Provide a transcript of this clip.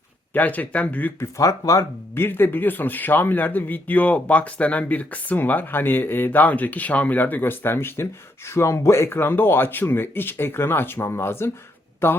Gerçekten büyük bir fark var. Bir de biliyorsunuz Xiaomi'lerde video box denen bir kısım var. Hani daha önceki Xiaomi'lerde göstermiştim. Şu an bu ekranda o açılmıyor. İç ekranı açmam lazım. Daha